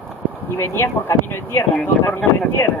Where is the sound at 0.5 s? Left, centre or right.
Left.